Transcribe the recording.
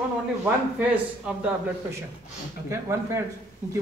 Only one phase of the blood pressure. Okay, one phase.